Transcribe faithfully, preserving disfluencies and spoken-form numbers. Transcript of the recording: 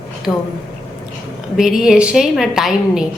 তো বেরিয়ে এসেই মানে টাইম নেই।